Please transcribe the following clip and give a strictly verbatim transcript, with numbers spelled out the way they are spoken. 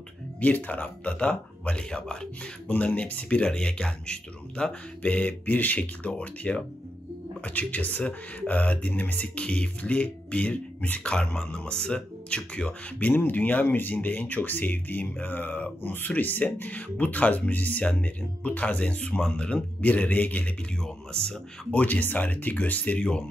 Bir tarafta da valiha var. Bunların hepsi bir araya gelmiş durumda ve bir şekilde ortaya açıkçası dinlemesi keyifli bir müzik harmanlaması çıkıyor. Benim dünya müziğinde en çok sevdiğim unsur ise bu tarz müzisyenlerin, bu tarz enstrümanların bir araya gelebiliyor olması, o cesareti gösteriyor olması.